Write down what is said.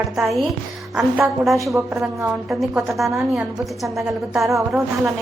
పడతాయి. అంతా కూడా శుభప్రదంగా ఉంటుంది. కొత్తదనాన్ని అనుభూతి చెందగలుగుతారు. అవరోధాలు.